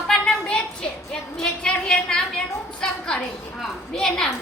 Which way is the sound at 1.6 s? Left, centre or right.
Centre.